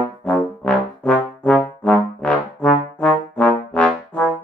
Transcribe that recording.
(no speech)